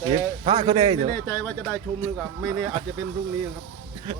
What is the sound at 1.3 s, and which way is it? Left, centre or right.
Speech, centre.